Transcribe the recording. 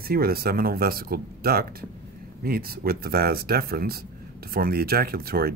See where the seminal vesicle duct meets with the vas deferens to form the ejaculatory